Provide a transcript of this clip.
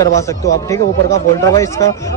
करवा सकते हो आप, ठीक है। ऊपर का फोल्डर भाई इसका।